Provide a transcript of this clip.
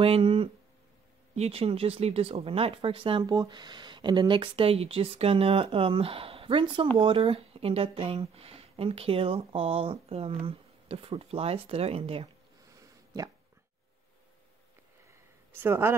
When you can just leave this overnight, for example, and the next day you're just gonna rinse some water in that thing and kill all the fruit flies that are in there. Yeah. So I don't